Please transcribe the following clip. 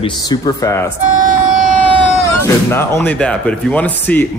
Be super fast. Because not only that, but if you want to see